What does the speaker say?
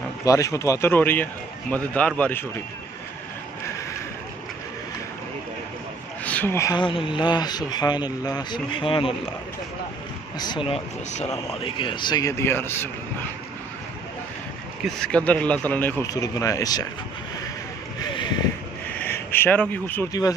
बारिश मुतवातर हो रही है, मज़ेदार बारिश हो रही है। सुबहान अल्लाह, सुबहान अल्लाह, सुबहान अल्लाह। अस्सलातु वस्सलामु अलैका सय्यदी या रसूल अल्लाह। किस कदर अल्लाह ताला ने खूबसूरत बनाया इस शहर को। शहरों की खूबसूरती वैसे।